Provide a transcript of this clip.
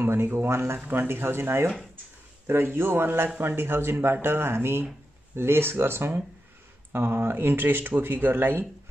भनेको 1,20,000 आयो र यो 1,20,000बाट हामी लेस गर्छौँ इन्ट्रेस्टको फिगरलाई।